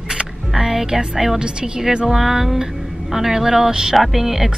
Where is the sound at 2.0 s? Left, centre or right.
Centre.